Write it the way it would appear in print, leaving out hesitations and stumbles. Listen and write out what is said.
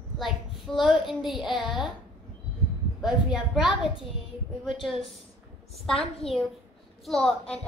Like float in the air. But if we have gravity, we would just stand here, float, and